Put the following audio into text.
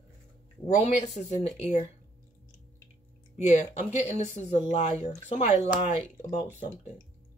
Romance is in the air. Yeah, I'm getting this is a liar. Somebody lied about something.